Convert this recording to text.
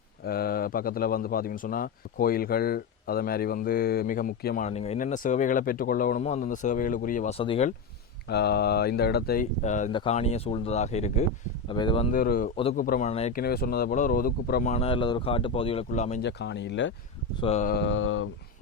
பக்கத்தில் வந்து பார்த்தீங்கன்னு சொன்னால் கோயில்கள், அதே மாதிரி வந்து மிக முக்கியமான நீங்கள் என்னென்ன சேவைகளை பெற்றுக்கொள்ள வேணுமோ அந்தந்த சேவைகளுக்குரிய வசதிகள் இந்த இடத்தை இந்த காணியை சூழ்ந்ததாக இருக்குது. அப்போ இது வந்து ஒரு ஒதுக்குப்புறமான, ஏற்கனவே சொன்னதை போல் ஒரு ஒதுக்குப்புறமான அல்லது ஒரு காட்டு பகுதிகளுக்குள்ளே அமைஞ்ச காணி இல்லை. ஸோ.